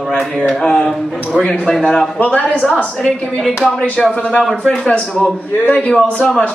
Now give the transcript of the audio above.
Right here. We're going to clean that up. Well, that is us, an inconvenient comedy show for the Melbourne Fringe Festival. Thank you all so much.